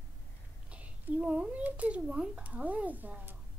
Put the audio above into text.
You only did one color though.